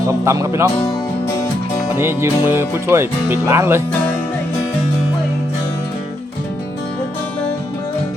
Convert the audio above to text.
ส้มตำครับพี่น้อง วันนี้ยืมมือผู้ช่วยปิดร้านเลย